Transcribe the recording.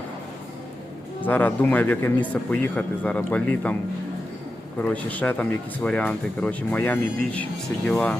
Зараз думаю, в яке місце поїхати. Зараз Балі там, коротше, ще там якісь варіанти. Коротше, Майамі Біч, всі діла.